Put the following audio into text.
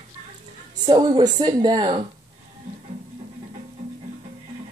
So we were sitting down.